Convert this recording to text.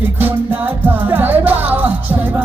คนได้เปล่า ได้เปล่าใช่เปล่า